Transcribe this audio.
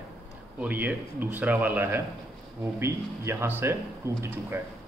और ये दूसरा वाला है वो भी यहाँ से टूट चुका है।